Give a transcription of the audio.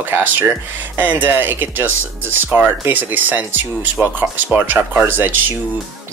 Spellcaster, and it could just discard, basically send two spell trap cards that you